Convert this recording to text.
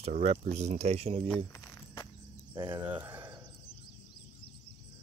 A representation of you. And